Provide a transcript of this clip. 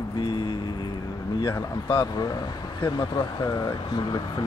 بمياه الأمطار خير ما تروح كما نقول لك.